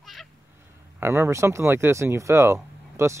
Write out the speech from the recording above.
I remember something like this and you fell. Busted.